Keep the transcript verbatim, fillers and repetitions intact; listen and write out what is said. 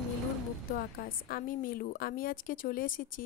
মিলুর মুক্ত আকাশ। আমি মিলু, আমি আজকে চলে এসেছি।